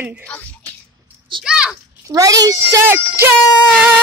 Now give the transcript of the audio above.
Okay. Go! Ready, set, go!